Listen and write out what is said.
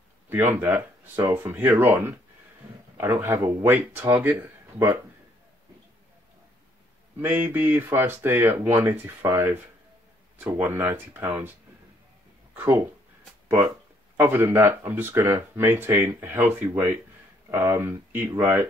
beyond that. So from here on, I don't have a weight target, but maybe if I stay at 185 to 190 pounds, cool. But other than that, I'm just going to maintain a healthy weight, eat right.